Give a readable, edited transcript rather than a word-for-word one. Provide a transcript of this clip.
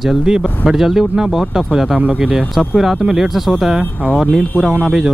जल्दी, बट जल्दी उठना बहुत टफ हो जाता है हम लोग के लिए। सबको रात में लेट से सोता है और नींद पूरा होना भी।